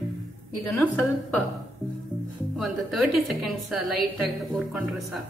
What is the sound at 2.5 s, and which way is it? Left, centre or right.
A woman's voice, centre.